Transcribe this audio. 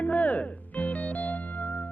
கண்ணு.